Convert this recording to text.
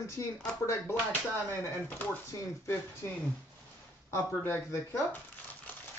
Upper Deck Black Diamond and 14-15 Upper Deck the Cup.